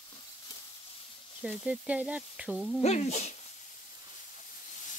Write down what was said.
Trời tê tê đã thủ.